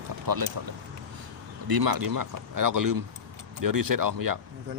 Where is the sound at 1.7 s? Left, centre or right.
Right.